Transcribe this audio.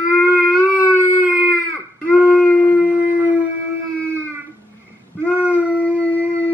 (no speech)